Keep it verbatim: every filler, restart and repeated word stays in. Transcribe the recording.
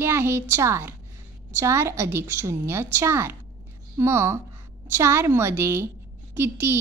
आहे चार. चार अधिक शून्य चार. मग चारमध्ये किती?